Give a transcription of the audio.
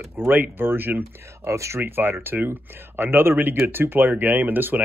Great version of Street Fighter 2. Another really good two-player game, and this one